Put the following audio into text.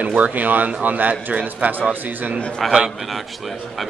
Working on that during this past off season? I have been, actually.